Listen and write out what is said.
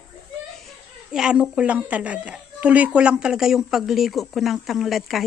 Iano ko lang talaga. Tuloy ko lang talaga yung pagligo ko ng tanglad kahit